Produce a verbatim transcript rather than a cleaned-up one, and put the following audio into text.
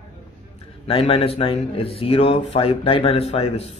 nine minus nine is zero, five, nine minus five is